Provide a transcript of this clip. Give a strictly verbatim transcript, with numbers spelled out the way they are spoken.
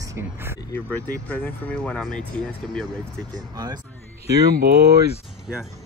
Your birthday present for me when I'm eighteen is gonna be a rave ticket. Hume boys. Yeah.